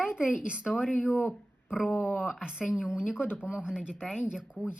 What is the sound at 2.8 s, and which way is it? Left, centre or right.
Speech, right.